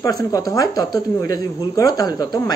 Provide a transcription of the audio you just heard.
Percent কত হয়, তত তুমি ওইটা যদি ভুল করো তাহলে তত।